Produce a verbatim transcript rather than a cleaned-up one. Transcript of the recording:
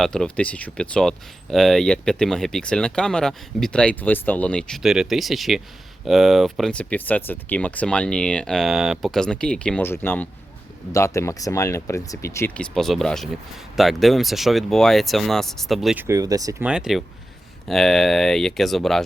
В тисячу п'ятсот е, як п'ятимегапіксельна камера, бітрейт виставлений чотири тисячі. Е, В принципі, все це такі максимальні е, показники, які можуть нам дати максимальну, в принципі, чіткість по зображенню. Так, дивимося, що відбувається у нас з табличкою в десять метрів, е, яке зображення.